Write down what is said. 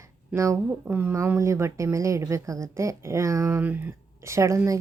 ನಾವು ಮಾಮೂಲಿ ಬಟ್ಟೆ ಮೇಲೆ ಇಡಬೇಕಾಗತ್ತೆ. ಸಡನ್ನಾಗಿ.